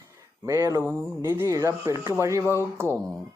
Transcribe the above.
மேலும் நிதி இழப்பிற்கு வழிவகுக்கும்.